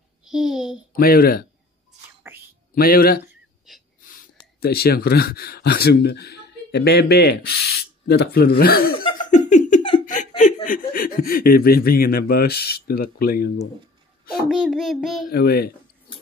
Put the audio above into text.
Hi. Maiaura? Maiaura? Da·si angkora asongna. Ebe, ebe. Da dakpilanora. Ebe, ebe ngana ba, da dakpilengangko. Ebe, ebe, ebe. Ewe.